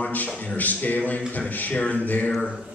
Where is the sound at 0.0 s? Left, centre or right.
Left.